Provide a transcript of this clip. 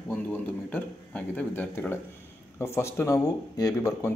11 metre ಆಗಿದೆ ವಿದ್ಯಾರ್ಥಿಗಳೇ. First ನಾವು AB ಬರ್ಕೊಂತೀವಿ.